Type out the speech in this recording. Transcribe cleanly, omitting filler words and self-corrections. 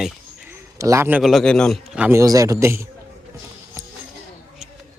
তাহলে আপনাকে লোকে নন, আমিও যাই একটু দেখি।